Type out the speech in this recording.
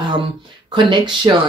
connection.